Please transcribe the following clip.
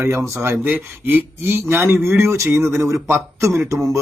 കഴിയാവുന്ന സഹായം. ഞാൻ ഈ വീഡിയോ ചെയ്യുന്നതിന് ഒരു 10 മിനിറ്റ് മുമ്പ്.